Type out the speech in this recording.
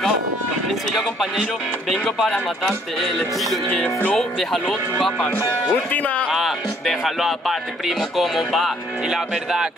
En serio, compañero, vengo para matarte. El estilo y el flow, déjalo tú aparte. Última. Ah, déjalo aparte, primo, cómo va. Y la verdad.